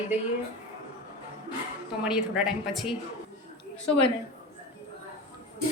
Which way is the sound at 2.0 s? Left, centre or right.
Centre.